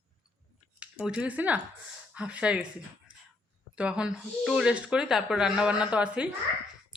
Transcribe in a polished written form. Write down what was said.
উঠে গেছি না, হাফসায় গেছি। তো এখন একটু রেস্ট করি, তারপর রান্না বান্না তো আছেই।